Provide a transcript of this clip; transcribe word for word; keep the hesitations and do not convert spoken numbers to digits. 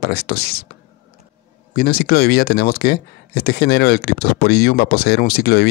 Parasitosis. Viendo el ciclo de vida, tenemos que este género, el Cryptosporidium, va a poseer un ciclo de vida.